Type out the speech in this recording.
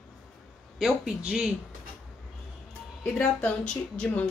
Eu pedi hidratante de manga.